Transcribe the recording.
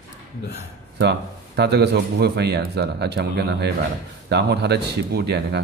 对，是吧？它这个时候不会分颜色了，它全部变成黑白了。然后它的起步点，你看。